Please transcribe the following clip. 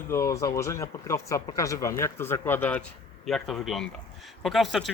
Do założenia pokrowca pokażę Wam, jak to zakładać, jak to wygląda. Pokrowce oczywiście.